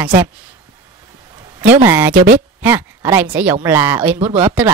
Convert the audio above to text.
Xem. Nếu mà chưa biết ha, ở đây mình sử dụng là input pop, tức là.